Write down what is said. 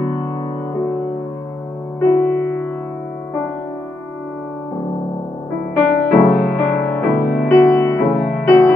(no speech)